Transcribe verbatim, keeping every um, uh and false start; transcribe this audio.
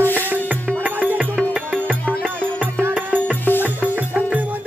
சென்று.